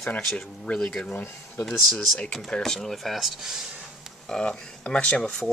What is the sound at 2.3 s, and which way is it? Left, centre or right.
Speech, centre.